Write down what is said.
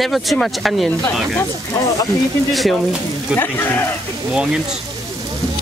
Never too much onion. Okay. Feel me? Good thinking. More onions.